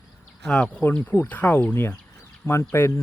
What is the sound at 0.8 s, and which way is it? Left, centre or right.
Speech, left.